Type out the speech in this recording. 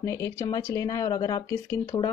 आपने 1 चम्मच लेना है और अगर आपकी स्किन थोड़ा